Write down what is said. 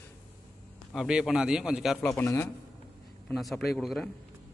அப்படியே பண்ணாதீங்க, கொஞ்சம் கேர்ஃபுல்லாக பண்ணுங்கள். இப்போ நான் சப்ளை கொடுக்குறேன்.